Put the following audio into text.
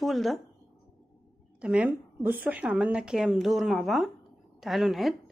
الطول ده. تمام. بصوا إحنا عملنا كام دور مع بعض، تعالوا نعد.